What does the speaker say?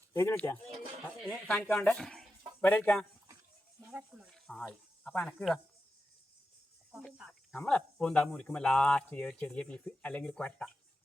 എഴുതി കിട്ടിയാ? ഇനി കാണിക്കാണ്ട് വരയ്ക്കാം. ആയി. അപ്പൊ എനക്ക് നമ്മളെപ്പോ എന്താ മുറിക്കുമ്പോ ലാസ്റ്റ് ചെറിയ പീസ് അല്ലെങ്കിൽ കൊരട്ട.